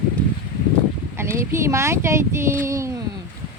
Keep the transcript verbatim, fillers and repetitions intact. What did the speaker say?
อันนี้พี่ไม้ใจจริง